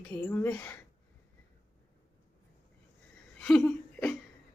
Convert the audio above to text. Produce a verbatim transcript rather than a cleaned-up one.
ही होंगे।